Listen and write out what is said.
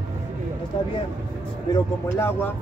Está bien, pero como el agua.